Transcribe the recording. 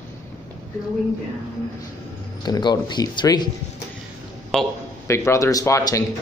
Going down. Gonna go to P3. Oh, Big Brother's watching.